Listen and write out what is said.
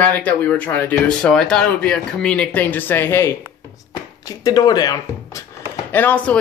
That we were trying to do, so I thought it would be a comedic thing to say, hey, kick the door down. And also